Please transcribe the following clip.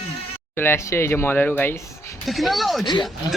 চলে আসছে এই যে মদারু গাইস।